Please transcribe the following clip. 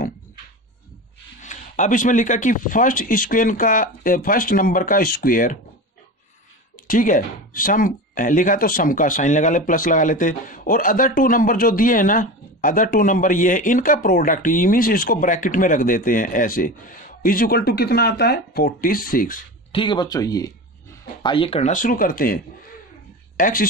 अब इसमें लिखा कि फर्स्ट स्क्वायर का, फर्स्ट नंबर का स्क्वायर, ठीक है, सम लिखा तो सम का साइन लगा ले, प्लस लगा लेते, और other to number जो दिए हैं ना, other to number ये है, इनका प्रोडक्ट, ये मीन्स इसको ब्रैकेट में रख देते हैं ऐसे, is equal to कितना आता है 46। ठीक है बच्चों, ये आइए करना शुरू करते हैं। एक्स।